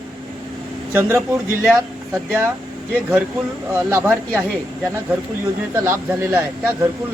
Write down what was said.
चंद्रपूर जिल्ह्यात सध्या जे घरकुल लाभार्थी आहे, ज्यांना घरकुल योजनेचा लाभ झालेला आहे, त्या घरकुल.